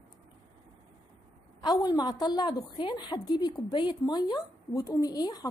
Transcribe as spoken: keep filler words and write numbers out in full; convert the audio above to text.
أول ما هتطلع دخان هتجيبي كوباية مية وتقومي إيه.